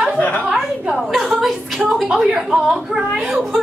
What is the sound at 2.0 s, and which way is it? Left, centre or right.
A woman's voice, right.